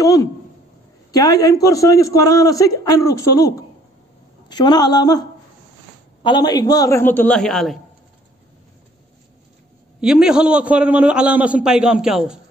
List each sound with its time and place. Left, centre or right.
0.0 s a man's voice: centre
6.2 s a man's voice: centre
9.9 s a man's voice: centre